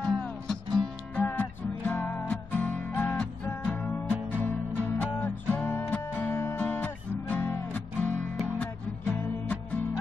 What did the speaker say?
That we are. I found a dress made. Getting.